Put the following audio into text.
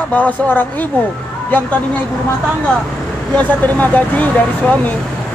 Bahwa seorang ibu yang tadinya ibu rumah tangga biasa terima gaji dari suami.